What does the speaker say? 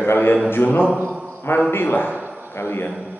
Kalian junub, mandilah kalian.